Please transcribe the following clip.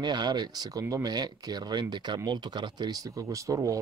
Secondo me, che rende molto caratteristico questo ruolo.